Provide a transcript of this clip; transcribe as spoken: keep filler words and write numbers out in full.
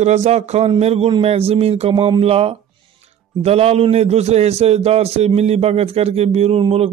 रज़ाक खान मिरगुन में ज़मीन का मामला, दलालों ने दूसरे हिस्सेदार से मिली भगत करके बैरून मुल्क।